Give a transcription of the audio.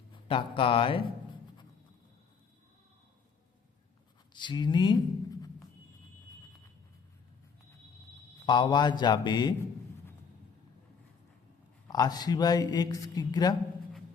টাকায় চিনি পাওয়া যাবে 80/x কিগ্রা।